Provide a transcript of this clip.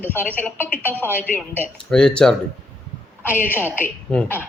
സാറേ, ചിലപ്പോ കിട്ടാൻ സാധ്യതയുണ്ട്. IHRD. IHRD. ആ.